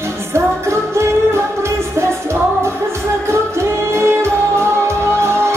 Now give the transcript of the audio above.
Закрутила пристрасть, ох, закрутила.